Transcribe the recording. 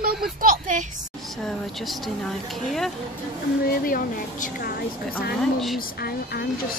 Mum, we've got this. So we're just in IKEA. I'm really on edge, guys, because I'm just.